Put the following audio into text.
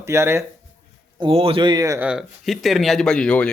અત્યારે હોવો જોઈએ 70ની આજુબાજુ હોવો જોઈએ.